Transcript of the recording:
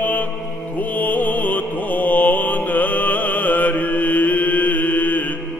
Τούτον ερεί.